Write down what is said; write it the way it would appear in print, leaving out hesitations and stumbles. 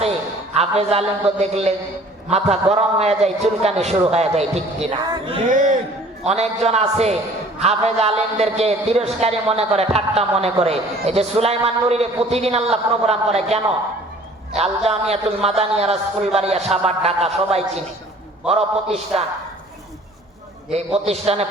হাফেজ আলেমকে দেখলে মাথা গরম হয়ে যায়, চুলকানি শুরু হয়ে যায়, ঠিক কিনা? অনেকজন আছে হাফেজ আলেমদেরকে তিরস্কারী মনে করে, ঠাট্টা মনে করে। এই যে সুলাইমান নুরিরে প্রতিদিন আল্লাহ প্রোগ্রাম করে কেন? আল জামিয়াতুল মাদানিয়া রাজফুলবাড়িয়া সাভার ঢাকা সবাই চিনে, বড় প্রতিষ্ঠান। এই প্রতিষ্ঠানে।